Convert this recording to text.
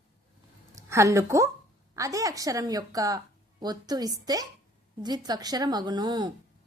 హల్లుకు అదే అక్షరం యొక్క ఒత్తు ఇస్తే ద్విత్వక్షరమగును.